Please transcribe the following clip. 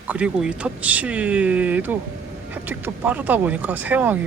그리고 이 터치도 햅틱도 빠르다 보니까 사용하기.